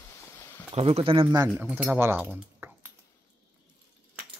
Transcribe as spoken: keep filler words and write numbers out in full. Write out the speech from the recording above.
Kävikö tänne mennä? Onko täällä valvontaa?